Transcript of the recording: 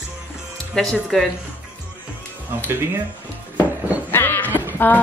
That shit's good. I'm feeling it.